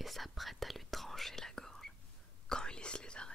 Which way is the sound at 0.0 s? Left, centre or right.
Centre.